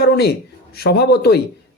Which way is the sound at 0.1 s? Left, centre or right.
Left.